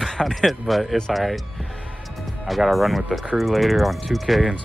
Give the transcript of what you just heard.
about it, but it's all right. I gotta run with the crew later on 2K and